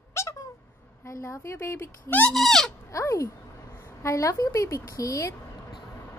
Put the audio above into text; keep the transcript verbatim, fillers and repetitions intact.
I love you, baby Kit. Ay! I love you, baby Kit.